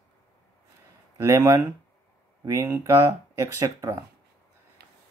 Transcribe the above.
Lemon, vinca, etc.